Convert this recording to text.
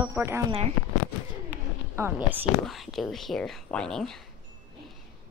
Teleport down there. Yes, you do hear whining.